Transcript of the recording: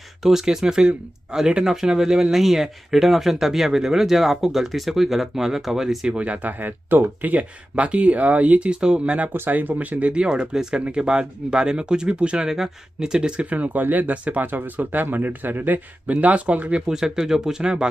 तो उस केस में फिर return option available नहीं है। रिटर्न ऑप्शन तभी अवेलेबल है जब आपको गलती से कोई गलत मोबाइल का कवर रिसीव हो जाता है तो, ठीक है। बाकी ये चीज़ तो मैंने आपको सारी इन्फॉर्मेशन दे दी है। ऑर्डर प्लेस करने के बाद बारे में कुछ भी पूछना रहेगा नीचे डिस्क्रिप्शन में कॉल लिया, 10 से 5 ऑफिस खुलता है, Monday to Saturday, बिंदास कॉल करके पूछ सकते हो जो पूछना है।